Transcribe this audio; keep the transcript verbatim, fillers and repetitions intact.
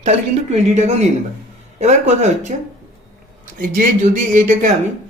তাহলে কিন্তু টোয়েন্টিটাকেও নিয়ে নেবে। এবার কথা হচ্ছে যে যদি এটাকে আমি